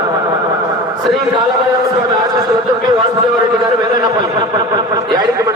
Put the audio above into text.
శ్రీ కాలభైరవ స్వామి ఆశీస్సులతో పి వాసుదేవరెడ్డి గారు, వెంగన్నపల్లి, యాడికి.